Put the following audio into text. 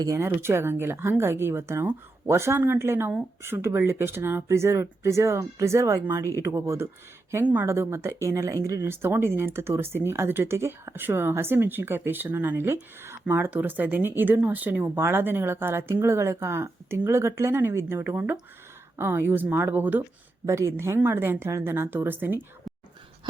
ಅಡುಗೆನ ರುಚಿ ಆಗಂಗಿಲ್ಲ. ಹಾಗಾಗಿ ಇವತ್ತು ನಾವು ವರ್ಷಾನುಗಟ್ಲೆ ನಾವು ಶುಂಠಿ ಬೆಳ್ಳುಳ್ಳಿ ಪೇಸ್ಟನ್ನು ನಾವು ಪ್ರಿಸರ್ವ್ ಆಗಿ ಮಾಡಿ ಇಟ್ಕೋಬೋದು. ಹೆಂಗೆ ಮಾಡೋದು ಮತ್ತು ಏನೆಲ್ಲ ಇಂಗ್ರೀಡಿಯೆಂಟ್ಸ್ ತೊಗೊಂಡಿದ್ದೀನಿ ಅಂತ ತೋರಿಸ್ತೀನಿ. ಅದ್ರ ಜೊತೆಗೆ ಹಸಿಮೆಣ್ಸಿನ್ಕಾಯಿ ಪೇಸ್ಟನ್ನು ನಾನಿಲ್ಲಿ ಮಾಡಿ ತೋರಿಸ್ತಾ ಇದ್ದೀನಿ. ಇದನ್ನು ಅಷ್ಟೇ ನೀವು ಭಾಳ ದಿನಗಳ ಕಾಲ, ತಿಂಗಳುಗಟ್ಟಲೆನ ನೀವು ಇದನ್ನ ಇಟ್ಕೊಂಡು ಯೂಸ್ ಮಾಡಬಹುದು. ಬರೀ ಇದನ್ನ ಹೆಂಗೆ ಮಾಡಿದೆ ಅಂತ ಹೇಳಿದೆ ನಾನು ತೋರಿಸ್ತೀನಿ.